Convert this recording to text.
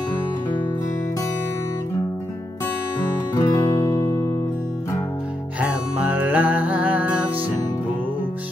Have my life's in books.